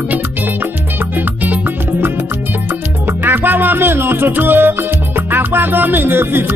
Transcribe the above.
Agwawo m n'ụtụtụ, agwago m n'efifie.